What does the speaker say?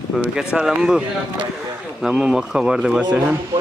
के छ लम्बु? लम्बु मक्ख पर्दै बसेछन्।